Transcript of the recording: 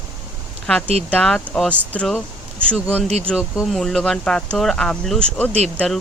হাতির দাঁত, অস্ত্র, সুগন্ধি দ্রব্য, মূল্যবান পাথর, আবলুস ও দেবদারুর।